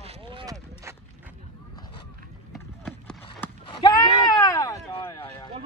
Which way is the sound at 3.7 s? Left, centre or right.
Centre.